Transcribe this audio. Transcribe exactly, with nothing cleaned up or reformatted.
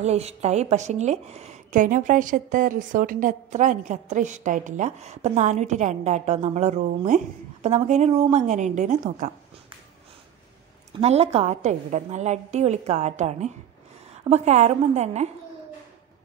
നല്ല ഇഷ്ടമായി. പക്ഷേങ്കിൽ കഴിഞ്ഞ പ്രാവശ്യത്തെ റിസോർട്ടിന്റെ അത്ര എനിക്ക് അത്ര ഇഷ്ടമായിട്ടില്ല. അപ്പം നാനൂറ്റി രണ്ടാട്ടോ നമ്മളെ റൂം. അപ്പം നമുക്കതിന് റൂം എങ്ങനെയുണ്ടെന്ന് നോക്കാം. നല്ല കാറ്റാണ് ഇവിടെ, നല്ല അടിപൊളി കാറ്റാണ്. അപ്പോൾ കയറുമ്പം തന്നെ.